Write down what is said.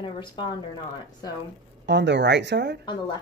Gonna respond or not. So On the right side? On the left.